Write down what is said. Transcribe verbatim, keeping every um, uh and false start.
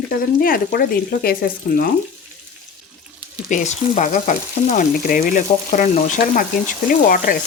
కదండి, అది కూడా దీంట్లోకి వేసేసుకుందాం. ఈ పేస్ట్ని బాగా కలుపుకుందామండి. గ్రేవీలోకి ఒక్క రెండు నిమిషాలు మగ్గించుకుని వాటర్ వేసుకుందాం.